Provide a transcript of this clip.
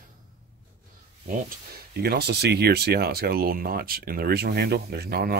Won't. You can also see here, see how it's got a little notch in the original handle? There's not a